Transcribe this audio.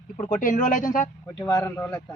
ఇప్పుడు కొట్టి ఎన్ని రోజులు అవుతుంది సార్? కొట్టి వారం రోజులు అవుతుంది.